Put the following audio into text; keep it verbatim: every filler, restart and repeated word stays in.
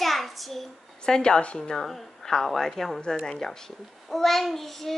角形。三角形呢？嗯。好，我来贴红色三角形。我问你是。